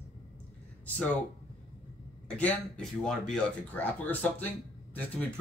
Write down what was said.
So, again, if you want to be like a grappler or something, this can be